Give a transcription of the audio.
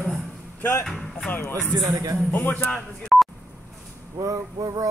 Cut. That's all we want. Let's do that again. One more time. Let's get. We're